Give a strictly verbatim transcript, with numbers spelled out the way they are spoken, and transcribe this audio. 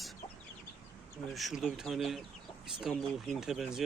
Ve şurada bir tane İstanbul Hint'e benzeyen.